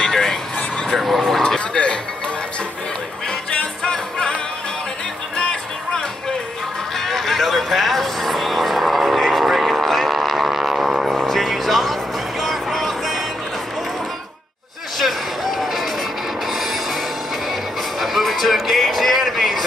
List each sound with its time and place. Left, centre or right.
0.0 s vehicle: centre
0.8 s vehicle: centre
1.4 s a sound: left
3.8 s music: left
5.4 s music: left
7.1 s music: centre
11.1 s vehicle: centre
11.4 s music: centre
15.0 s a sound: centre
18.0 s music: centre